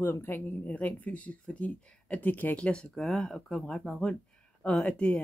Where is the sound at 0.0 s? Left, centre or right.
Left.